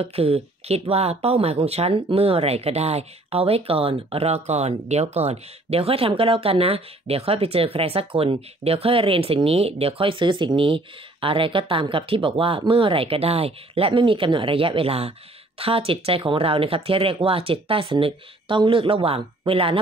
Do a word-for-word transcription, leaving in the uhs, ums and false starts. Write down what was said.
คือคิดว่าเป้าหมายของฉันเมื่อไหร่ก็ได้ เอาไว้ก่อน รอก่อน เดี๋ยวก่อน เดี๋ยวค่อยทำก็แล้วกันนะ เดี๋ยวค่อยไปเจอใครสักคน เดี๋ยวค่อยเรียนสิ่งนี้ เดี๋ยวค่อยซื้อสิ่งนี้ อะไรก็ตามครับที่บอกว่าเมื่อไหร่ก็ได้ และไม่มีกำหนดระยะเวลา ถ้าจิตใจของเรานะครับที่เรียกว่าจิตใต้สำนึกต้องเลือกระหว่างเวลาณ